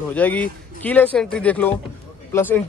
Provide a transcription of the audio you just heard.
हो जाएगी। Keyless entry देख लो, प्लस।